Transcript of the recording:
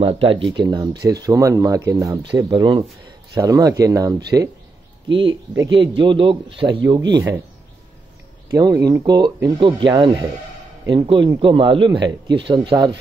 माता जी के नाम से, सुमन माँ के नाम से, वरुण शर्मा के नाम से, कि देखिए जो लोग सहयोगी हैं, क्यों इनको ज्ञान है, इनको मालूम है कि संसार।